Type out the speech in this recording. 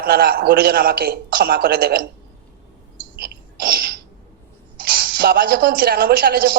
আপনারা গুরুজন আমাকে ক্ষমা করে দেবেন। বাবা যখন 93 সালে যখন